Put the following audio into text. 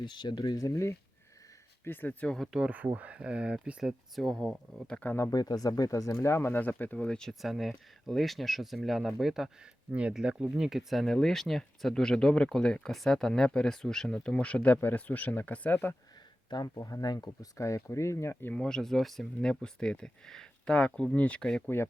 Щедрої землі. Після цього торфу, після цього така набита, забита земля. Мене запитували, чи це не лишнє, що земля набита. Ні, для клубніки це не лишнє. Це дуже добре, коли касета не пересушена, тому що де пересушена касета, там поганенько пускає коріння і може зовсім не пустити. Та клубнічка, яку я